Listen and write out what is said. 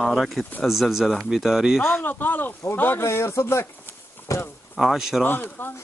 معركة الزلزلة بتاريخ هو يرصد لك 10.